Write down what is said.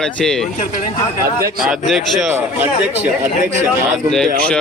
चे अध्यक्ष. अध्यक्ष. अध्यक्ष, अध्यक्ष. अध्यक्ष.